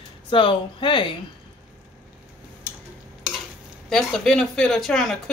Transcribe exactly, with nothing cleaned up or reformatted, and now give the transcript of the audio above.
So, hey, that's the benefit of trying to cook.